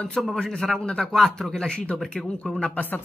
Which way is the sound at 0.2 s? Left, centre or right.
Centre.